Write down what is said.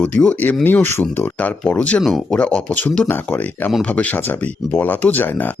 যদিও এমনিও সুন্দর, তারপরও যেন ওরা অপছন্দ না করে এমন ভাবে সাজাবি। বলা তো যায় না।